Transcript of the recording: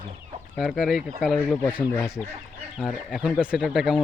কার কার এই কালারগুলো পছন্দ হাঁসের? আর এখনকার সেট আপটা কেমন?